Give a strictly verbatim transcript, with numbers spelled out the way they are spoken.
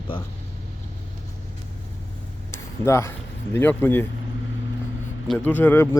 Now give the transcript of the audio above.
Да. Да, деньок мені не дуже рибний.